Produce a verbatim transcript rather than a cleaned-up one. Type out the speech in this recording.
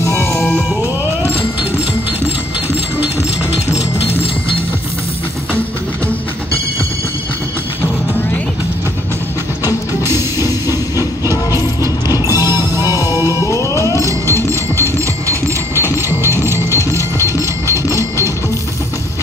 All aboard! All right. All aboard!